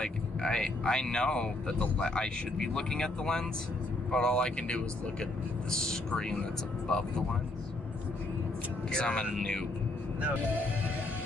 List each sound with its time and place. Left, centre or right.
0.0 s speech: centre
8.9 s speech: centre